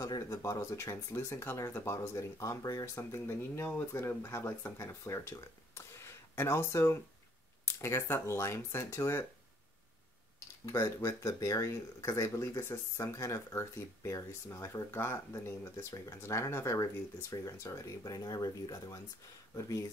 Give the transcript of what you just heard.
If the bottle's a translucent color, if the bottle's getting ombre or something, then you know it's going to have like some kind of flair to it. And also, I guess that lime scent to it, but with the berry, because I believe this is some kind of earthy berry smell. I forgot the name of this fragrance, and I don't know if I reviewed this fragrance already, but I know I reviewed other ones. It would be